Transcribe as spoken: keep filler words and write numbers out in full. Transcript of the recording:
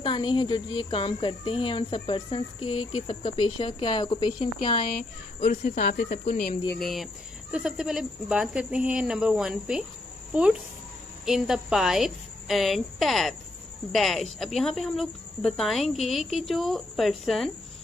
बताने हैं जो ये काम करते हैं उन सब पर्सनस के, कि सबका पेशा क्या है, ऑक्यूपेशन क्या है और उस हिसाब से सबको नेम दिए गए हैं। तो सबसे पहले बात करते हैं नंबर वन पे, puts in the pipes and taps dash। अब यहाँ पे हम लोग बताएंगे कि जो पर्सन।